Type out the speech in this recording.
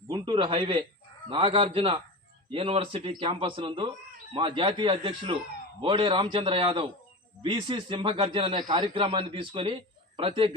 Guntur highway Nagarjuna university campus నందు మా జాతీయ అధ్యక్షులు బోడే రామచంద్ర యాదవ్ బీసీ సింహగర్జన అనే కార్యక్రమాన్ని తీసుకొని ప్రతి